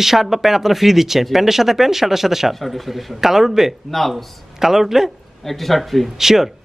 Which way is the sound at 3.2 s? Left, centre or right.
Centre.